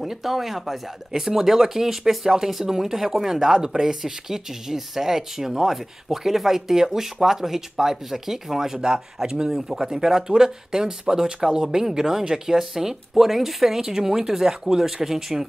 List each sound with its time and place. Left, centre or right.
0.0 s speech: centre
13.7 s speech: centre